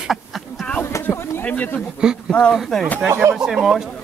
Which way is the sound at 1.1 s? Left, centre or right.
Left.